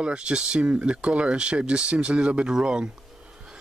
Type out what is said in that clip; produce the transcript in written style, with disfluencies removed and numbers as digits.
Colors just seem, the color and shape just seems a little bit wrong.